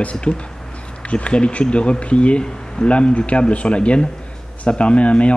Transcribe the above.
Étoupe. J'ai pris l'habitude de replier l'âme du câble sur la gaine. Ça permet un meilleur